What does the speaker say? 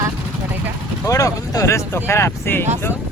થોડો ગમતો રસ્તો ખરાબ છે એમ તો.